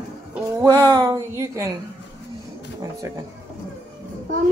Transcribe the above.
Well, you can. One second.